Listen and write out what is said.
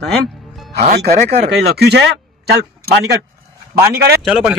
એમ? હા, ખરેખર. કઈ લખ્યું છે? ચાલ બહાર નીકળ, બહાર નીકળ. ચલો પંખી.